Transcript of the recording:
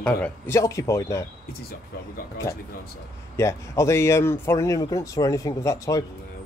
Okay. Is it occupied now? It is occupied. We've got guys living on site. Yeah. Are they foreign immigrants or anything of that type?